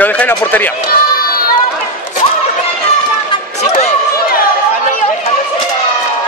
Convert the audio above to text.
Lo dejé en la portería. Chicos, dejadlo.